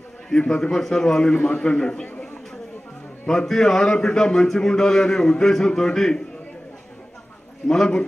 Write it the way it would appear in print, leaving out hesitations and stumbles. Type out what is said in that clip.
ఈ ప్రతిపక్షాలు వాళ్ళు మాట్లాడినట్టు ప్రతి ఆడబిడ్డ మంచిగా ఉండాలి అనే ఉద్దేశంతో మన.